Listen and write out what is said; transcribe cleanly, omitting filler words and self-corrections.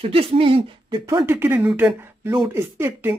So this means the 20 kilonewton load is acting.